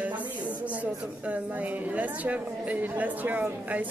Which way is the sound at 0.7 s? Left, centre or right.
Right.